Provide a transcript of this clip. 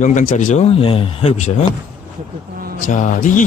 명당자리죠. 예, 해보세요. 자, 이게.